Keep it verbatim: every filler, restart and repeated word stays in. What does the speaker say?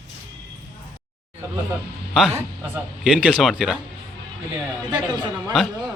ಹಾಂ, ಏನು ಕೆಲಸ ಮಾಡ್ತೀರಾ? ಇದೇ ಕೆಲಸನ. ಹಾಂ.